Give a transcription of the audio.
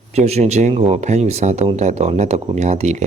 ပျော်ရွှင်ခြင်းကိုဖမ်းယူစားသုံးတတ်သောနတ်တကူများသည်လ